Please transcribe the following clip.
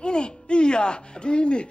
Ini? Iya, ini.